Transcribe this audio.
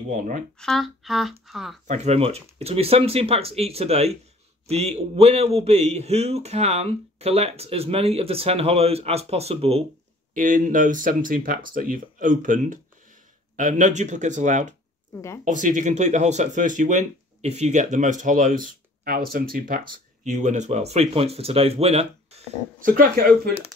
One, right? Ha, ha, ha. Thank you very much. It's going to be 17 packs each today. The winner will be who can collect as many of the 10 holos as possible in those 17 packs that you've opened. No duplicates allowed. Okay. Obviously, if you complete the whole set first, you win. If you get the most holos out of the 17 packs, you win as well. 3 points for today's winner. So crack it open.